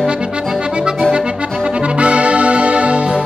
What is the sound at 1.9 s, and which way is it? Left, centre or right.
Brass instrument, right.